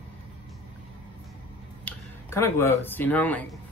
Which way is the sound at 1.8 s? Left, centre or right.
Centre.